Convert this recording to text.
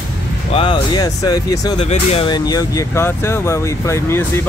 Wow, yeah, so if you saw the video in Yogyakarta where we played Musi.